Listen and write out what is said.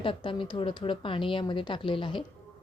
टाकता मी थोडं थोडं पाणी यामध्ये टाकलेलं आहे.